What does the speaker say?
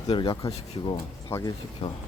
들을 약화시키고 파괴시켜.